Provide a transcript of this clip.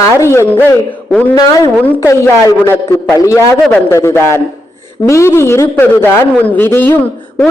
காரியங்கள் உன்னால் உன் கையால் உனக்கு பழியாக வந்ததுதான். மீதி இருப்பதுதான் உன் விதியும்.